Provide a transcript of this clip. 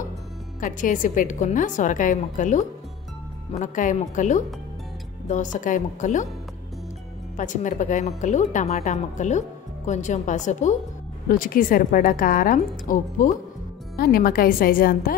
Cut చేసి పెట్టుకున్న సొరకాయ ముక్కలు, మునక్కాయ ముక్కలు, దోసకాయ ముక్కలు, పచ్చిమిరపకాయ ముక్కలు, టమాటా ముక్కలు, కొంచెం పసుపు, రుచికి సరిపడా కారం, ఉప్పు, నిమ్మకాయ సైజు అంతా.